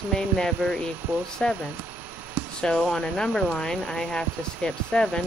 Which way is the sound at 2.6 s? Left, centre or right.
Centre.